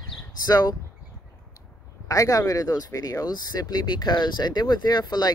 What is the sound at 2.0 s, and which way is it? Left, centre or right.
Speech, left.